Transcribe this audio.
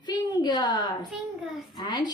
Fingers. Fingers. And